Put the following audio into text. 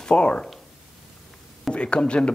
Far. It comes into